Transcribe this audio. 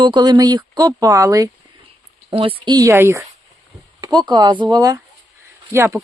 Коли ми їх копали. Ось, і я їх показувала. Я